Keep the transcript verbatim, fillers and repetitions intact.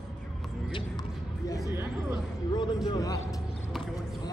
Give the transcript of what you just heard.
You good? Yeah. You rolled into a.